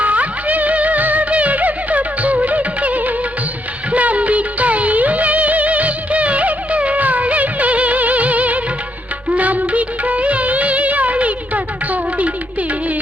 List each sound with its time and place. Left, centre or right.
0.0 s music: right
3.9 s music of bollywood: right